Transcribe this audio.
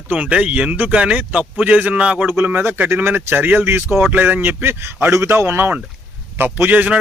ఉంటే ఎందుకని తప్పు చేసిన నా కొడుకుల మీద కఠినమైన చర్యలు తీసుకోవట్లేదని చెప్పి అడుగుతా ఉన్నామండి. తప్పు చేసిన.